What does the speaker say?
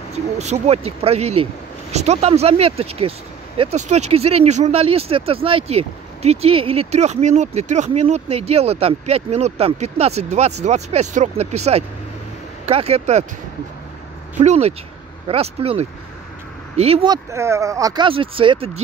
Субботник провели. Что там за меточки? Это с точки зрения журналиста, это, знаете, 5- или трехминутное дело, там 5 минут, там 15, 20, 25 строк написать. Как это плюнуть, расплюнуть. И вот, оказывается, это.